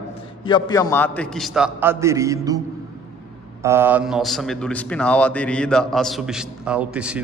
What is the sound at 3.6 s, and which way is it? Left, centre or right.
A man's voice, centre.